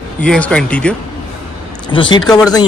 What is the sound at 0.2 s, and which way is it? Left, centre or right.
Speech, centre.